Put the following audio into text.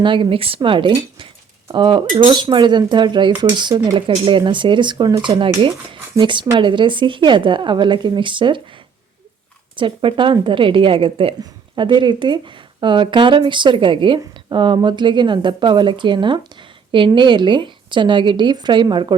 ಚೆನ್ನಾಗಿ ಮಿಕ್ಸ್ ಮಾಡಿ, ರೋಸ್ಟ್ ಮಾಡಿದಂತಹ ಡ್ರೈ ಫ್ರೂಟ್ಸು, ನೆಲಕಡಲೆಯನ್ನು ಸೇರಿಸ್ಕೊಂಡು ಚೆನ್ನಾಗಿ ಮಿಕ್ಸ್ ಮಾಡಿದರೆ ಸಿಹಿಯಾದ ಅವಲಕ್ಕಿ ಮಿಕ್ಸ್ಚರ್ ಚಟ್ಪಟ ಅಂತ ರೆಡಿಯಾಗುತ್ತೆ. ಅದೇ ರೀತಿ ಖಾರ ಮಿಕ್ಸ್ಚರ್ಗಾಗಿ ಮೊದಲಿಗೆ ನಾನು ದಪ್ಪ ಅವಲಕ್ಕಿಯನ್ನು ಎಣ್ಣೆಯಲ್ಲಿ ಚೆನ್ನಾಗಿ ಡೀಪ್ ಫ್ರೈ ಮಾಡ್ಕೊಳ್ತೀನಿ.